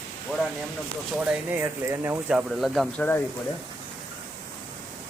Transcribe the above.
ઘોડાને એમને તો છોડાય નહીં, એટલે એને શું છે, આપણે લગામ ચડાવવી પડે.